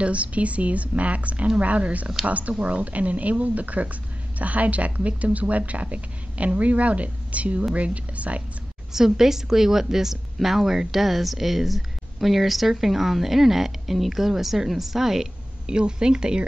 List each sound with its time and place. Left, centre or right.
0.0 s speech: right
8.9 s a woman's voice: centre
15.6 s speech: right